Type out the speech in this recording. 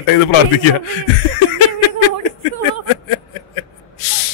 ചെയ്ത് പ്രാർത്ഥിക്കുക.